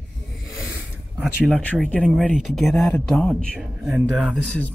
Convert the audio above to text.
Archie Luxury getting ready to get out of Dodge. And this is